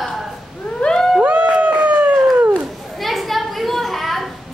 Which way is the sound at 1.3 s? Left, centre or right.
Right.